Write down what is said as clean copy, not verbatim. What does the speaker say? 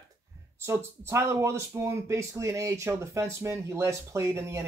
So Tyler Wotherspoon, basically an AHL defenseman. He last played in the